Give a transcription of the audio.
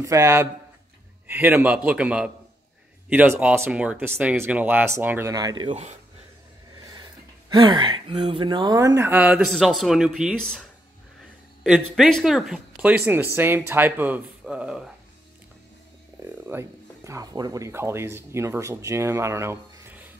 Fab, hit him up, look him up. He does awesome work. This thing is gonna last longer than I do. All right, moving on. This is also a new piece. It's basically replacing the same type of, like, what do you call these? Universal gym? I don't know.